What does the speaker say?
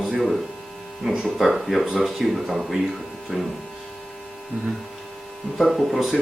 Возили. Ну, щоб так, я б захотів би там поїхати, то ні. Ну так попросити.